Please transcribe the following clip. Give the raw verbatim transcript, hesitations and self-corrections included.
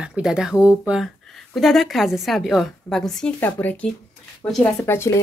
Cuidar da roupa, cuidar da casa, sabe? Ó, baguncinha que tá por aqui. Vou tirar essa prateleira.